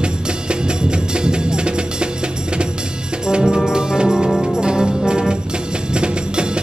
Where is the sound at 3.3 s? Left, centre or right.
Centre.